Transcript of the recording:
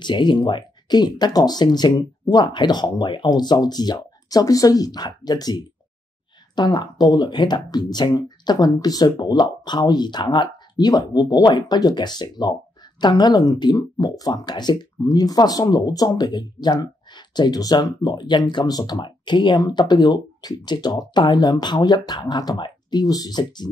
者認為，既然德國聲稱烏克蘭喺度捍衛歐洲自由，就必須言行一致。但蘭布雷希特辯稱，德軍必須保留豹二坦克，以維護保衛北約嘅承諾。但佢論點無法解釋唔願發送老裝備嘅原因。製造商萊茵金屬同埋 KMW 囤積咗大量豹一坦克同埋雕鼠式戰。